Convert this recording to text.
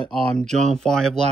John 5 lap.